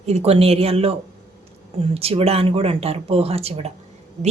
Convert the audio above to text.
ఇది కొన్ని ఏరియాల్లో చివడ అని కూడా అంటారు, పోహా చివడ.